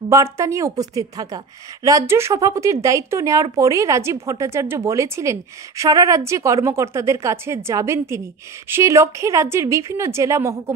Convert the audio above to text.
বার্তা নিয়ে উপস্থিত থাকা। রাজ্য সভাপতির দায়িত্ব নেওয়ার পরে রাজীব ভট্টাচার্য বলেছিলেন, সারা রাজ্যে কর্মকর্তাদের কাছে যাবেন তিনি। সেই লক্ষ্যে রাজ্যের বিভিন্ন জেলা মহকুমা।